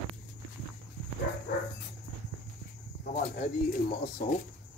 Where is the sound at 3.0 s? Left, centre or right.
Left.